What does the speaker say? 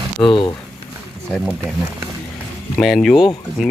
เออ ใส่มดแดงนะ แมนอยู่